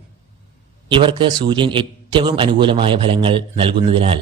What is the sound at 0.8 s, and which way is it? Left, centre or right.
Speech, centre.